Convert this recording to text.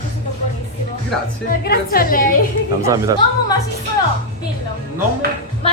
Buonissimo. Grazie. Grazie a lei. 감사합니다. 너무 맛있어요. Dillo. 너무?